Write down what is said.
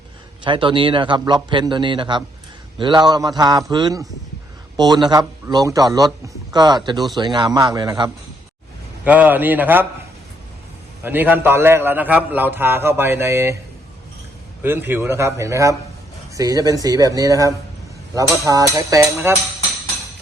ใช้ตัวนี้นะครับ Rock Paint ตัวนี้นะครับ หรือเราเอามาทาพื้น ปูนนะครับโรงจอดรถก็จะดูสวยงามมากเลยนะครับ ก็นี่นะครับ อันนี้ขั้นตอนแรกแล้วนะครับ เราทาเข้าไปใน พื้นผิวนะครับ เห็นไหมครับ สีจะเป็นสีแบบนี้นะครับ เราก็ทาใช้แปรงนะครับ